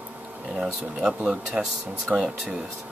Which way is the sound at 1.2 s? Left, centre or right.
Centre.